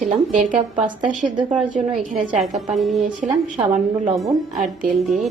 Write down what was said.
1.5 cup pasta সিদ্ধ করার জন্য এখানে 4 কাপ পানি নিয়েছিলাম, সামান্য লবণ আর তেল দিয়ে।